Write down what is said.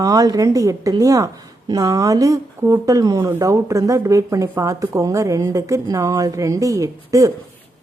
4 2 8 இல்லையா? 4 கூட்டல் 3. டவுட் இருந்தால் டிவைட் பண்ணி பார்த்துக்கோங்க. 2க்கு 4 2 8.